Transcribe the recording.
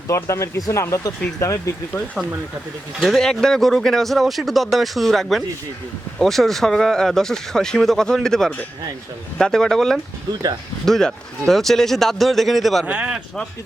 দরদামের কিছু না, আমরা তো ফিক্স দামে বিক্রি করি, সম্মানের খাতিরে কিছু। যেহেতু এক দামে গরু কেনা বছর অবশ্যই একটু দরদামের সুযোগ রাখবেন। জি জি জি। অবশ্যই সরকার দর্শক সীমিত কথা বলে নিতে পারবে। হ্যাঁ ইনশাল্লাহ। দাঁতে কয়টা বললেন? দুইটা। দুই দাঁত। দর্শক চলে এসে দাঁত ধরে দেখে নিতে পারবে। হ্যাঁ, সব কিছু।